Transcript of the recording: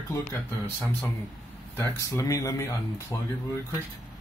Look at the Samsung DeX. Let me unplug it really quick.